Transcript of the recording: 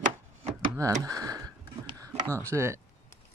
And then that's it.